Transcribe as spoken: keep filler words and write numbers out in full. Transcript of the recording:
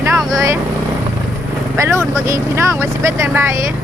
น้องเอ้ย ไปรุ่นเบิ่งอีกพี่น้องว่าสิเป็นจังได